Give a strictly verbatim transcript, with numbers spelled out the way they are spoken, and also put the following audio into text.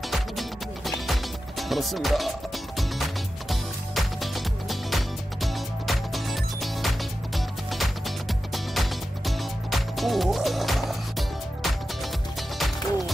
그렇습니다. 우와.